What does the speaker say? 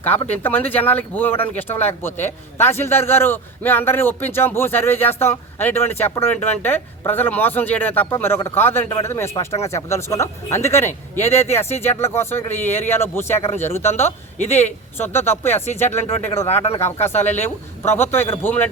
కాబట్టి ఇంతమంది జనాలకి భూమి ఇవ్వడానికి ఇష్టం లేకపోతే తహసీల్దార్ గారు మేము అందరినీ ఒప్పించాం, భూమి సర్వే చేస్తాం అనేటువంటి చెప్పడం ఏంటంటే ప్రజలు మోసం చేయడమే తప్ప మరొకటి కాదు అనేటువంటిది మేము స్పష్టంగా చెప్పదలుచుకున్నాం. అందుకని ఏదైతే ఎస్సీ జెడ్ల కోసం ఇక్కడ ఈ ఏరియాలో భూసేకరణ జరుగుతుందో ఇది శుద్ధ తప్పు. ఎస్సీ జెడ్లు అనేటువంటి ఇక్కడ రావడానికి అవకాశాలే లేవు. ప్రభుత్వం ఇక్కడ భూములు.